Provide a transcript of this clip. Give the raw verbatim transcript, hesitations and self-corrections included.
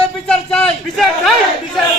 বিচার চাই, বিচার চাই, বিচার।